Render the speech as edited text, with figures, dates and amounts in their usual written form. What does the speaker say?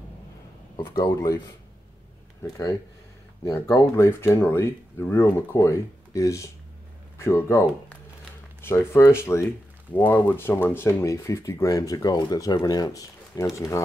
Of gold leaf. Okay. Now gold leaf generally, the real McCoy, is pure gold. So firstly, why would someone send me 50 grams of gold? That's over an ounce, ounce and a half.